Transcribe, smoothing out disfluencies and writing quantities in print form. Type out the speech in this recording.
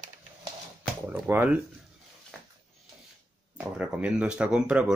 Con lo cual, os recomiendo esta compra.